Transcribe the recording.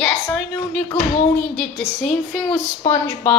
Yes, I know Nickelodeon did the same thing with SpongeBob.